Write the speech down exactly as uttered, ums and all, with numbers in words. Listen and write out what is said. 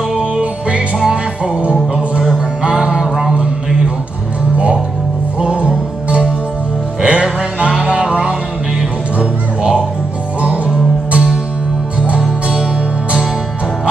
Old P twenty-four, 'cause every night I run the needle through walking the floor. Every night I run the needle through walking the floor.